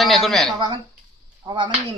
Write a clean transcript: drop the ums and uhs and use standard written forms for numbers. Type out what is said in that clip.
เนี่ยคุณแม่ เพราะว่ามันนิ่ม